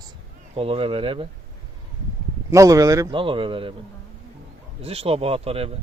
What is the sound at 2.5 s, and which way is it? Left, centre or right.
Speech, centre.